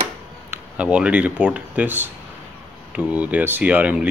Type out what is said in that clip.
I've already reported this to their CRM.